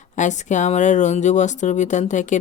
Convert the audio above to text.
আজকে আমরা রঞ্জু বস্ত্র বিতান থেকে।